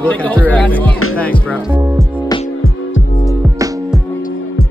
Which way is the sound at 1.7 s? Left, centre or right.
Centre.